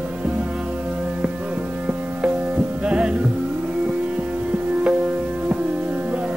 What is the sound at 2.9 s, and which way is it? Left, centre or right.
Music, right.